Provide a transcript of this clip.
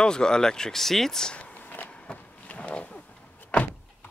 It's got electric seats.